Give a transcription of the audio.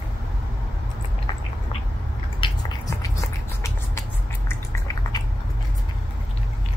(no speech)